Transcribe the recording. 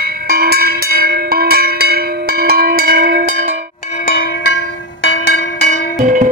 (no speech)